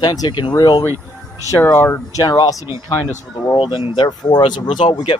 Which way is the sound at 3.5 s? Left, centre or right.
Left.